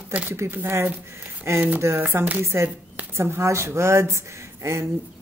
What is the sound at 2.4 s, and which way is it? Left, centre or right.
A woman's voice, right.